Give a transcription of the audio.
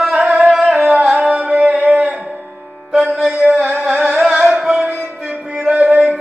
தன்னை அர்ப்பணித்து பிறரை.